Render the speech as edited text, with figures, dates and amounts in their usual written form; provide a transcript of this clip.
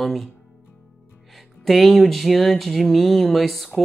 Tenho diante de mim uma escolha.